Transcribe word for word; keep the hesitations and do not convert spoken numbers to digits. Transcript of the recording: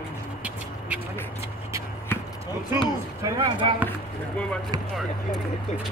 Go two. Turn around, Dallas.